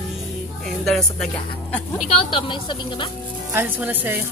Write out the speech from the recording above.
And the rest of the gang. Ikaw, Tom, may sabihin ka ba? I just wanna say